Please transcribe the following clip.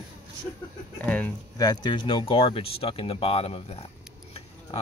And that there's no garbage stuck in the bottom of that.